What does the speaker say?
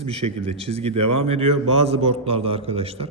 Bir şekilde çizgi devam ediyor. Bazı boardlarda arkadaşlar.